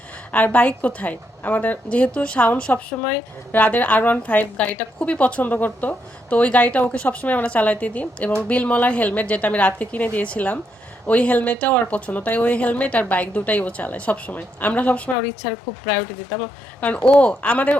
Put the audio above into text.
আর bike কোথায় আমাদের, যেহেতু শাওন সবসময় রাদের R15 গাড়িটা খুবই পছন্দ করতো, তো ওই গাড়িটা ওকে সবসময় আমরা চালাইতে দিই। এবং বিলমলার হেলমেট যেটা আমি রাতকে কিনে দিয়েছিলাম, ওই হেলমেটটাও ওর পছন্দ, তাই ওই হেলমেট আর বাইক দুটাই ও চালায় সবসময়। আমরা সবসময় ওর ইচ্ছার খুব প্রায়োরিটি দিতাম, কারণ ও আমাদের।